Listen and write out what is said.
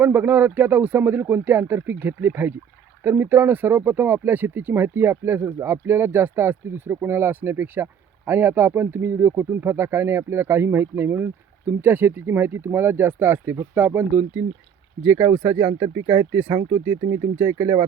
आपण बघणार आहोत की आता ऊसामधील कोणते आंतरपीक घेतले पाहिजे. तर मित्रांनो, सर्वप्रथम आपल्या शेतीची माहिती आपल्याला जास्त असते दुसरं कोणाला असण्यापेक्षा. आणि आता आपण तुम्ही व्हिडिओ कुठून पाहता काय नाही आपल्याला काही माहीत नाही, म्हणून तुमच्या शेतीची माहिती तुम्हाला जास्त असते. फक्त आपण 2-3 जे काय ऊसाचे आंतरपीक आहेत ते सांगतो, ते तुम्ही तुमच्या इकडल्या.